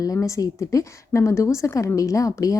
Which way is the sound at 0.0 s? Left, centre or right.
Left.